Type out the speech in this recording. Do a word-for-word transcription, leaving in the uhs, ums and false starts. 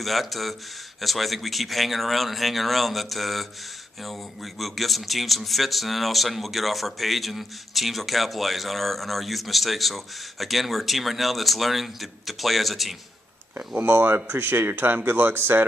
That. Uh, that's why I think we keep hanging around and hanging around. That uh, you know, we, we'll give some teams some fits, and then all of a sudden we'll get off our page, and teams will capitalize on our on our youth mistakes. So again, we're a team right now that's learning to, to play as a team. Well, Mo, I appreciate your time. Good luck Saturday.